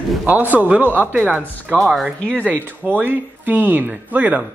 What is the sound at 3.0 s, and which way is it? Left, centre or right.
Speech, right.